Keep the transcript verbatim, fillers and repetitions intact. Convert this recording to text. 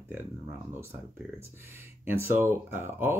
That, and around those type of periods. And so uh, all.